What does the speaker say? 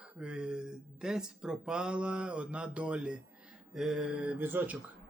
Десь пропала одна долі. Візочок.